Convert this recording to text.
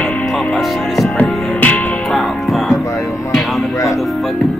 Pump, I shoulda sprayed that in the crowd. I'm the motherfucking.